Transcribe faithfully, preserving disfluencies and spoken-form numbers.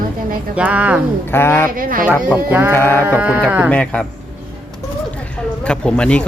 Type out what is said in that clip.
จังไดก็ จ้า ขอบคุณ ครับ คุณยายได้หลาย ครับขอบคุณครับ ขอบคุณครับคุณแม่ครับ ครับผมอันนี้